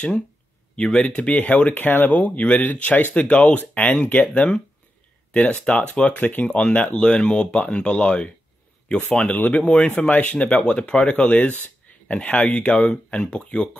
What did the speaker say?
You're ready to be held accountable, you're ready to chase the goals and get them, then it starts by clicking on that Learn More button below. You'll find a little bit more information about what the protocol is and how you go and book your